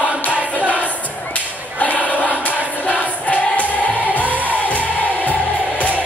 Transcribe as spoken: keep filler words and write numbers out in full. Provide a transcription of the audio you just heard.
One bites the dust. Another one bites the dust. Hey.